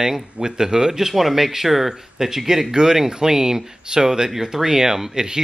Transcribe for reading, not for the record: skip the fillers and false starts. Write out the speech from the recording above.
With the hood. Just want to make sure that you get it good and clean so that your 3M adheres.